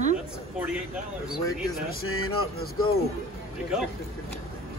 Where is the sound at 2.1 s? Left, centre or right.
Left.